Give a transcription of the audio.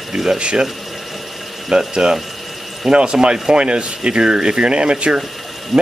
Do that shit. But you know, so my point is, if you're an amateur,